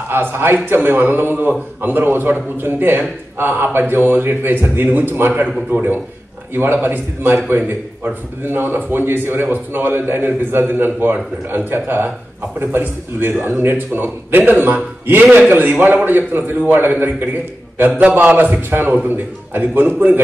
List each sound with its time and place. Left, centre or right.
0.1 s a man's voice: right